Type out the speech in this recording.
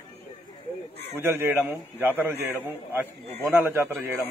పూజలు చేయడము, జాతరలు చేయడము, బోనాల జాతర చేయడము.